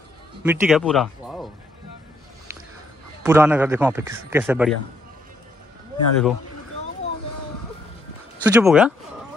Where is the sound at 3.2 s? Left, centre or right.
Centre.